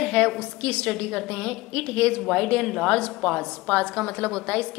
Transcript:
है उसकी स्टडी करते हैं। It has wide and large paws. Paws का मतलब होता है इसके।